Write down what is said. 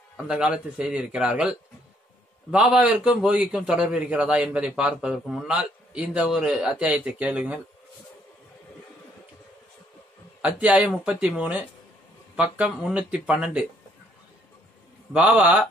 அந்த காலத்தில் செய்திருக்கிறார்கள். பாபாவிற்கும் போகிக்கும் தொடர்பு இருக்கிறதா என்பதை பார்ப்பதற்கு முன்னால் இந்த ஒரு அத்தியாயத்தை கேளுங்கள். அத்தியாயம் 33, பக்கம் 312. பாபா.